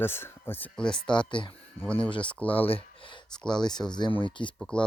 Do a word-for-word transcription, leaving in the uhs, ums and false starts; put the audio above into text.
Зараз ось листати, вони вже склали, склалися в зиму, якісь поклали.